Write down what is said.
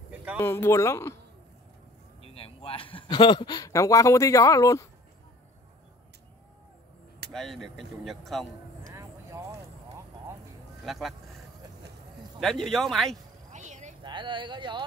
Buồn lắm. Như ngày hôm qua. Ngày hôm qua không có tí gió luôn. Đây được cái chủ nhật không? Lắc lắc. Đem nhiều vô mày. Để đây có gió.